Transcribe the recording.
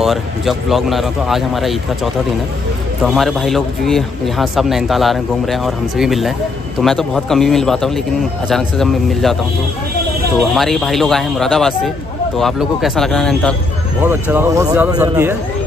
और जब व्लॉग बना रहा हूँ तो आज हमारा ईद का चौथा दिन है, तो हमारे भाई लोग जो यहाँ सब नैनीताल आ रहे हैं, घूम रहे हैं और हमसे भी मिल रहे हैं। तो मैं तो बहुत कम ही मिल पाता हूँ, लेकिन अचानक से जब मैं मिल जाता हूँ तो हमारे भाई लोग आए हैं मुरादाबाद से। तो आप लोगों को कैसा लग रहा है नैनीताल? बहुत अच्छा लगा, बहुत ज़्यादा सर्दी है।